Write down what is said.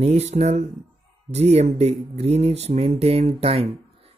National GMT Greenwich Maintain Time.